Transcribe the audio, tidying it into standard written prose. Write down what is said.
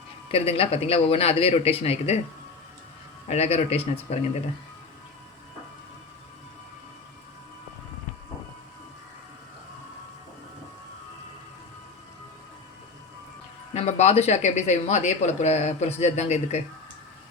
தெரியுதுங்களா? பார்த்தீங்களா, ஒவ்வொன்றா அதுவே ரொட்டேஷன் ஆகிக்குது. அழகாக ரொட்டேஷன் ஆச்சு பாருங்கள் இந்த இடம். நம்ம பாதுஷாக்கு எப்படி செய்வோமோ அதே போல் ப்ரொசீஜர் தாங்க இதுக்கு.